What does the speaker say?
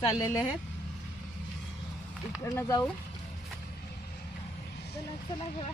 चाललेले आहेत. इकडनं जाऊ. चला चला चला.